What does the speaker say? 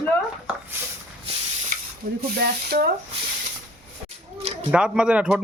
উনি খুব ব্যস্ত। দাঁত মাজে না, ঠোঁট।